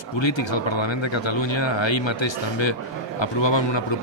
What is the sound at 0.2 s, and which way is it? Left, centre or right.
A man's voice, left.